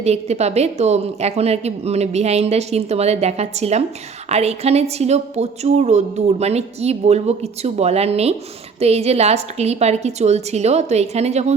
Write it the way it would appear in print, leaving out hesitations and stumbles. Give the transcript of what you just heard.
দেখতে পাবে। তো এখন আর কি মানে behind the scene তোমাদের দেখাচ্ছিলাম। আর এখানে ছিল প্রচুর রোদ্দুর, মানে কি বলবো কিছু বলার নেই। তো এই যে লাস্ট ক্লিপ আর কি চলছিল। তো এখানে যখন